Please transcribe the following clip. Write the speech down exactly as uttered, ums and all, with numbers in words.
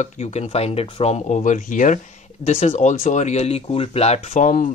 You can find it from over here. This is also a really cool platform.